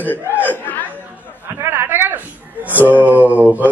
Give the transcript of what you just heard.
So.